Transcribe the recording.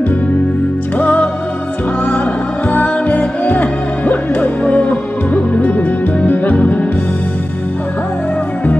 저 산에 홀로 우는가.